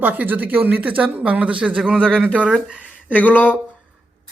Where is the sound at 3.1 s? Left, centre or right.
Left.